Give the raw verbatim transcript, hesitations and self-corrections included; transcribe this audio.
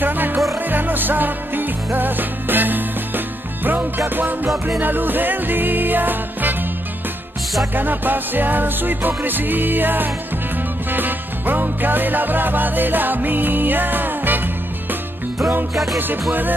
A correr a los artistas, bronca cuando a plena luz del día sacan a pasear su hipocresía, bronca de la brava de la mía, bronca que se puede.